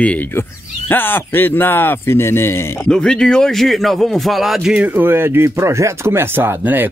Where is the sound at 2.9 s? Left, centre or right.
Centre.